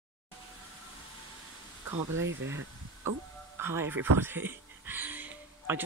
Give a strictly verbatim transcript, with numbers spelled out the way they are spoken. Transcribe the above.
Can't believe it. Oh, hi everybody. I just